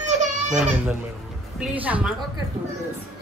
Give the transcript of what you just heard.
మేము వెళ్ళాను madam. Please అమ్మా. Okay, 2 days.